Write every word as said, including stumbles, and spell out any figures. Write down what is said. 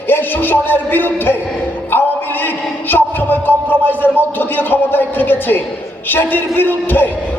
এই শোষণের বিরুদ্ধে আওয়ামী লীগ সবসময় কম্প্রোমাইজের মধ্য দিয়ে ক্ষমতায় থেকেছে, সেটির বিরুদ্ধে।